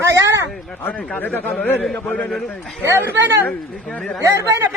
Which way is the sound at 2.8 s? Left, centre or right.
Right.